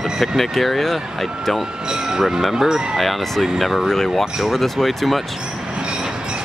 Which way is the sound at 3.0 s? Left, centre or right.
Centre.